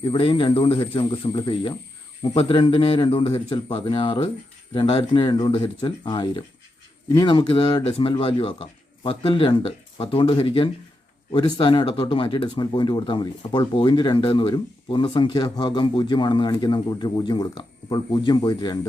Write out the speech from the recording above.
ഇവിടെയും 2 കൊണ്ട് ഹരിച്ച് നമുക്ക് സിംപ്ലിഫൈ ചെയ്യാം. 32-നെ 2 കൊണ്ട് ഹരിച്ചാൽ 16, 2000-നെ 2 കൊണ്ട് ഹരിച്ചാൽ 1000. ഇനി നമുക്കിത് ഡെസിമൽ വാല്യൂ ആക്കാം. 10-ൽ 2, 10 കൊണ്ട് ഹരിക്കാൻ ഒരു സ്ഥാനം ഇടത്തോട്ട് മാറ്റി ഡെസിമൽ പോയിന്റ് കൊടുത്താൽ മതി. അപ്പോൾ 0.2 എന്ന് വരും. പൂർണ്ണസംഖ്യാഭാഗം പൂജ്യമാണെന്ന് കാണിക്കാൻ നമുക്ക് ഇവിടെ 0 കൊടുക്കാം. അപ്പോൾ 0.2.